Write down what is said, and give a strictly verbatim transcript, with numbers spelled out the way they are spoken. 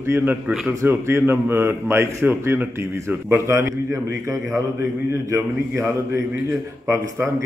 है, न ट्विटर से होती है, न माइक से होती है, न टीवी से होती है। बरतानिया लीजिए, अमेरिका की हालत देख लीजिए, जर्मनी की हालत देख लीजिए, पाकिस्तान की।